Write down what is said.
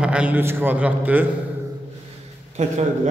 53 kvadratdır. Təkrar edirəm.